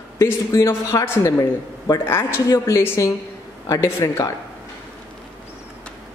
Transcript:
Place the Queen of Hearts in the middle, but actually you're placing a different card.